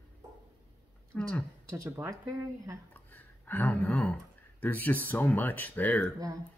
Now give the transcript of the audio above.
Touch of blackberry? Huh? I don't know. There's just so much there. Yeah.